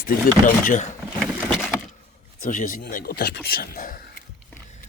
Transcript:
Z tych wypraw, gdzie coś jest innego też potrzebne.